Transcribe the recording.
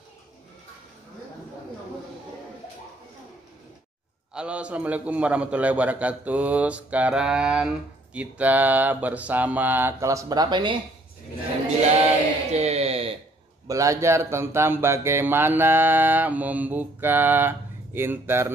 Halo, assalamualaikum warahmatullahi wabarakatuh. Sekarang kita bersama kelas berapa ini? 9C. Belajar tentang bagaimana membuka internet.